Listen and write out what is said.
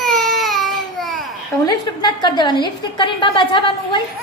તો હું લિપસ્ટિક નથી કરી દેવાની. લિપસ્ટિક કરીને બાબા જવાનું હોય.